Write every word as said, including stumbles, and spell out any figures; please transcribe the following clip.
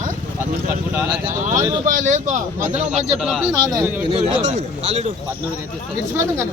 పదమూడు పట్టుకుంటా. ఆరు రూపాయలు లేదు బా. మధ్యలో మంచి చెప్పినప్పుడు నాదే. పదమూడు. విడిచిపెట్టు కానీ.